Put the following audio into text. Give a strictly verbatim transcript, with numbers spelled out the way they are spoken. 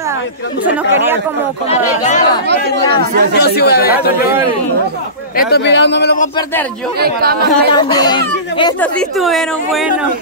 Se nos quería como... como... Yo sí voy a ver estos videos. Estos videos no me los voy a perder yo. También. Estos sí estuvieron buenos.